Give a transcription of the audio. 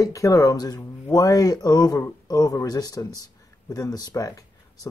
8 kiloohms is way over resistance within the spec. So